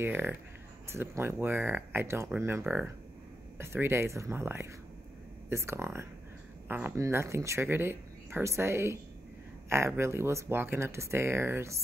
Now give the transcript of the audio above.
Here to the point where I don't remember 3 days of my life is gone. Nothing triggered it per se. I really was walking up the stairs.